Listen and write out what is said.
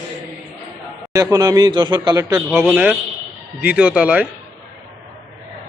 এখন আমি যশোর কালেক্টরেট ভবনের দ্বিতীয় তলায়।